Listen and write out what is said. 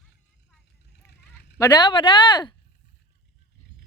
มาเด้อ มาเด้อ